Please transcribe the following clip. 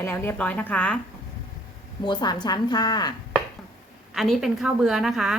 แล้วเรียบร้อยนะคะ หมูสามชั้นค่ะ อันนี้เป็นข้าวเบือนะคะ